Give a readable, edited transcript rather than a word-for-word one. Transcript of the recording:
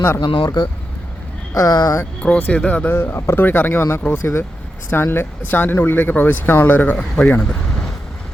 ഇറങ്ങുന്നവർക്ക് cross ചെയ്ത് അത് അപ്പുറത്ത് വഴി കറങ്ങി വന്ന് ക്രോസ് ചെയ്ത് സ്റ്റാൻഡിന്റെ ഉള്ളിലേക്ക് പ്രവേശിക്കാനുള്ളൊരു വഴിയാണിത്.